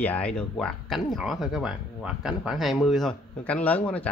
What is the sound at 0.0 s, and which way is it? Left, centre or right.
Speech, centre.